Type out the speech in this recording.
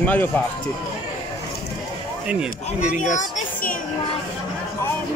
Mario Party. E niente, quindi ringrazio.